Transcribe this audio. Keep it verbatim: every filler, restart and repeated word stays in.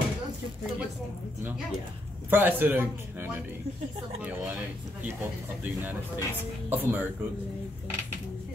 No? Yeah. President Kennedy. The one people of the United States of America.